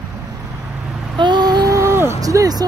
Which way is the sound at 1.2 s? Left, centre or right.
Right.